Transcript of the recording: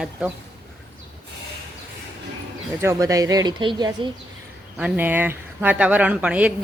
આજ તો જો બધા રેડી થઈ ગયા છે અને વાતાવરણ પણ એકદમ.